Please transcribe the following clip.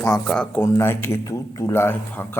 ফাঁকা, কন্যায় কেতু, তুলায় ফাঁকা।